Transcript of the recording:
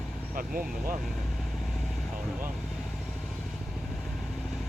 ฮอดมุมแล้วบ่ เข้าแล้วบ่